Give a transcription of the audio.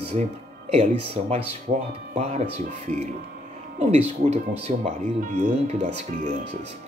Exemplo é a lição mais forte para seu filho. Não discuta com seu marido diante das crianças.